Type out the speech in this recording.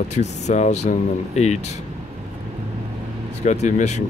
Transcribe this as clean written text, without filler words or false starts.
2008. It's got the emission